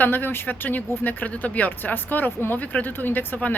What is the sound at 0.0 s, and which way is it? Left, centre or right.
A woman's voice, left.